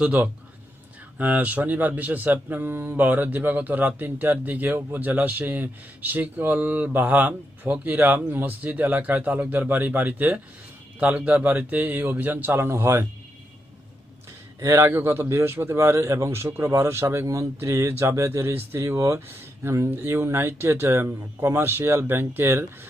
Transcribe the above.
দুদক। শনিবার 20 সেপ্টেম্বর দিবাগত রাত 3টার দিকে উপজেলা শিকলবাহা ফকিরা মসজিদ এলাকায় তালুকদার বাড়িতে এই অভিযান চালানো হয়। এর আগে গত বৃহস্পতিবার এবং শুক্রবার সাবেক মন্ত্রী জাবেদের স্ত্রী ও ইউনাইটেড কমার্শিয়াল ব্যাংকের